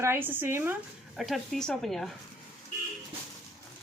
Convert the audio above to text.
Price same 3850۔